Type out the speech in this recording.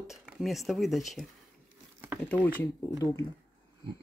Место выдачи. Это очень удобно.